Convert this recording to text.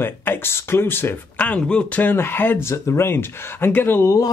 Exclusive and will turn heads at the range and get a lot